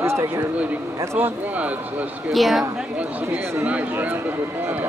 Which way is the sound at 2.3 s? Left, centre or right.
Centre.